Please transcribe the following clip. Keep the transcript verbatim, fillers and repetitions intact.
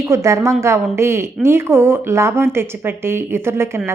నీకు ధర్మంగా ఉండి నీకు లాభం తెచ్చిపెట్టి ఇతరులకి.